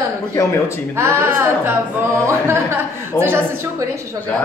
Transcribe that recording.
Porque é o meu time do meu coração. Ah, tá bom. Você já assistiu o Corinthians jogar?